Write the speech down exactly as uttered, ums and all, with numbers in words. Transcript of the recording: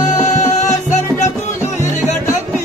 Sarda kuzu iriga.